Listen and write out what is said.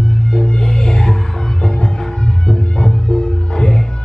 Iya.